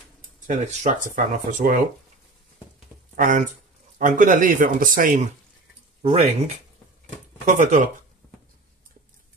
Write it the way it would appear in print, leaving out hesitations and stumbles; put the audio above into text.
Turn the extractor fan off as well. And I'm going to leave it on the same ring, covered up.